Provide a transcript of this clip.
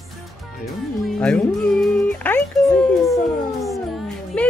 아영이. 아용이. 아이고.